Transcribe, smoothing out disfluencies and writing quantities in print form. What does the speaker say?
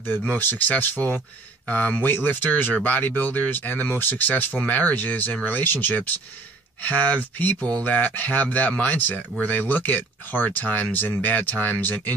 The most successful weightlifters or bodybuilders and the most successful marriages and relationships have people that have that mindset where they look at hard times and bad times and